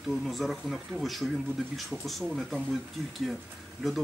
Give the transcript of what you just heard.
Ну, за рахунок того, що він буде більш фокусований, там буде тільки льодовий.